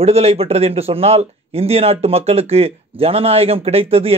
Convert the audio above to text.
விடுதலை பெற்றது என்று சொன்னால் இந்திய நாட்டு மக்களுக்கு ஜனநாயகம் கிடைத்தது.